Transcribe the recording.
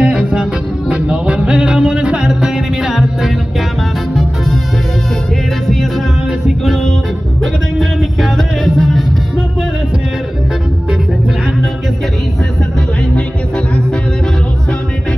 De no volver a molestarte ni mirarte nunca más. Pero si quieres y ya sabes y conoces lo que tengo en mi cabeza. No puede ser que ese fulano que es que dice ser tu dueño y que se la hace de maloso a mí me